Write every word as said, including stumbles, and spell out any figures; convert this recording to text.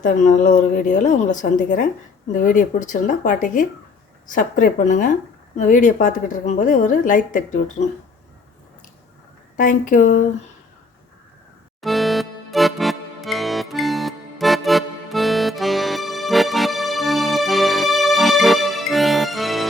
நல்ல ஒரு வீடியோவில் உங்களை சந்திக்கிறேன். இந்த வீடியோ பிடிச்சிருந்தா பாட்டிக்கு சப்ஸ்கிரைப் பண்ணுங்கள். இந்த வீடியோ பார்த்துக்கிட்டு இருக்கும்போது ஒரு லைக் தட்டி விட்ருங்க. Thank you.